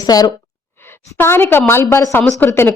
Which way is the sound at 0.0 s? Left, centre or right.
Left.